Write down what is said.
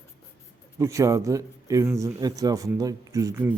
Bu kağıdı evinizin etrafında düzgün